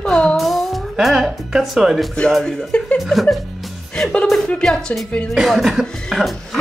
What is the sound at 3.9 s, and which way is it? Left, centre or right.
Music, centre.